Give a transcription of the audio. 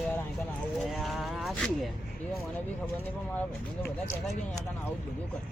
યાર, અહીં કન આવું. આ શું છે? એ મને બી ખબર નહીં, પણ મારા ભાઈબંધો બધા કહેતા કે અહીંયા કન આવું જ બધું.